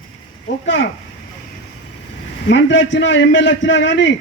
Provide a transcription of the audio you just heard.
ఒక్క మంత్రి వచ్చినా ఎమ్మెల్యే వచ్చినా కానీ.